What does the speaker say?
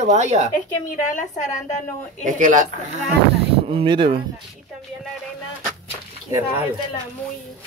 Vaya. Es que mira, la zaranda no es que la rala, es Mire, ve. Y también la arena quizás es de la muy...